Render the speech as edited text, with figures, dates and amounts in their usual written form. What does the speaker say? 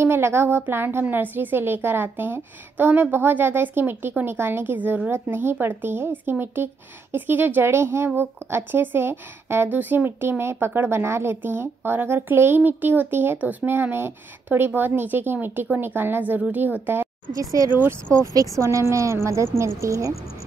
में लगा हुआ प्लांट हम नर्सरी से लेकर आते हैं तो हमें बहुत ज़्यादा इसकी मिट्टी को निकालने की ज़रूरत नहीं पड़ती है। इसकी जो जड़ें हैं वो अच्छे से दूसरी मिट्टी में पकड़ बना लेती हैं। और अगर क्लेई मिट्टी होती है तो उसमें हमें थोड़ी बहुत नीचे की मिट्टी को निकालना ज़रूरी होता है, जिससे रूट्स को फिक्स होने में मदद मिलती है।